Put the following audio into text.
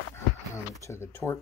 To the torque.